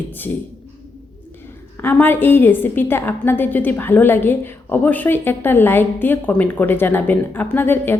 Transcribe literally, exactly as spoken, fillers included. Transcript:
দিচ্ছি। আমার এই রেসিপিটা আপনাদের যদি ভালো লাগে, অবশ্যই একটা লাইক দিয়ে কমেন্ট করে জানাবেন। আপনাদের।